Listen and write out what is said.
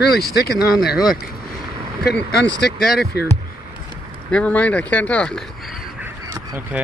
Really sticking on there, look. Couldn't unstick that if you're... Never mind, I can't talk. Okay.